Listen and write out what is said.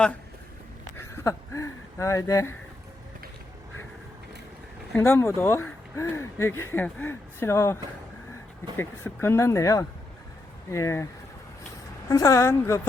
아, 이제 횡단보도 이렇게 신호 이렇게 계속 건넜네요. 예. 항상 그